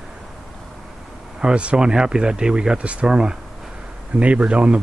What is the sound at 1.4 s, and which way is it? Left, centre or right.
Speech, right.